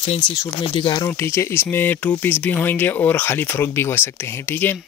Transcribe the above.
Fancy suit में दिखा रहा हूँ, ठीक है। इसमें 2 पीस भी होंगे और खाली फ्रॉक भी हो सकते हैं, ठीक है।